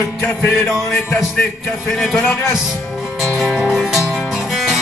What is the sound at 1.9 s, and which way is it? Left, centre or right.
Speech, centre.